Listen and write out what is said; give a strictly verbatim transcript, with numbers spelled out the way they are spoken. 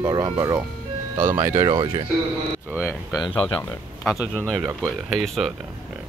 堡肉，汉堡肉，到时候买一堆肉回去。所谓感觉超强的，啊，这就是那个比较贵的，黑色的，对。